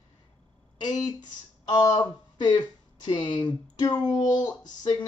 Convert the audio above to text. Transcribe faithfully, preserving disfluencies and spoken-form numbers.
eight of fifteen, dual signature.